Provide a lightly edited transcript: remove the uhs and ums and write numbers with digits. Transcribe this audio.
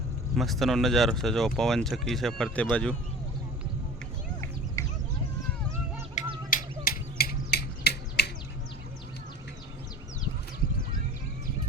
મસ્તનો નજારો છે. જો પવન ચક્કી છે ફરતે બાજુ.